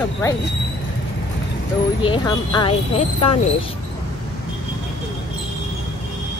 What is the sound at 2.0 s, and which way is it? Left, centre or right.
Speech, centre.